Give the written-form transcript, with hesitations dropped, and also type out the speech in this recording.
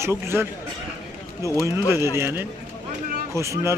Çok güzel. Ve oyunu da dedi yani. Kostümler.